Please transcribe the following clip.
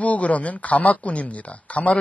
그러면 가마꾼입니다. 가마를